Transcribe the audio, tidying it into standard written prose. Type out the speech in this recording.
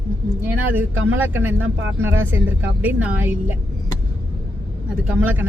ஏன்னா அது கமலக்கண்ணன் தான் பார்ட்னராக சேர்ந்துருக்கா அப்படி, நான் இல்லை. அது கமலக்கண்ணன்.